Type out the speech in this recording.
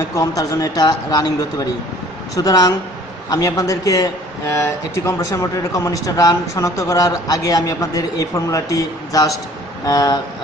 কম, তার জন্য এটা রানিং ধরতে পারি। সুতরাং আমি আপনাদেরকে একটি কম্প্রেসার মোটরের common start run শনাক্ত করার আগে আমি আপনাদের এই ফর্মুলাটি জাস্ট